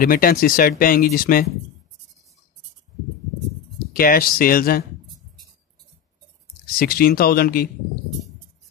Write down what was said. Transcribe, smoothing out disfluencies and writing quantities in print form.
Remittance इस side पे आएंगी जिसमें कैश सेल्स हैं 16,000 की।